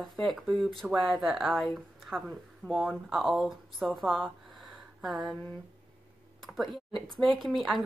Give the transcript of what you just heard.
fake boob to wear that I haven't worn at all so far. But yeah, it's making me angry.